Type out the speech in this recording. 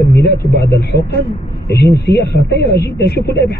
المكملات وبعض الحقن جنسية خطيرة جدا. شوفوا الأبحاث.